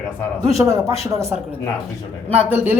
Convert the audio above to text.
টাকা ছাড় আছে। 200 টাকা, 500 টাকা ছাড় করে দেন। না, 200 টাকা। না, তাহলে।